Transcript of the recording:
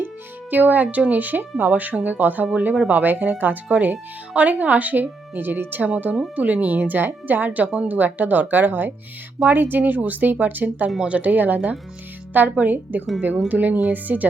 কেউ একজন এসে বাবার সঙ্গে কথা বললে, এবার বাবা এখানে কাজ করে, অনেকে আসে নিজের ইচ্ছা মতনও তুলে নিয়ে যায়, যার যখন দু একটা দরকার হয়। বাড়ির জিনিস বুঝতেই পারছেন, তার মজাটাই আলাদা। তারপরে দেখুন বেগুন তুলে নিয়ে এসেছি।